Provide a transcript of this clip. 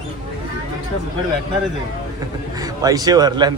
फुकट भेटणार आहे ते. पैसे भरल्यान.